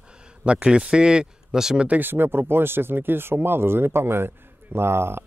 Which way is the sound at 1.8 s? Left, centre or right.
Right.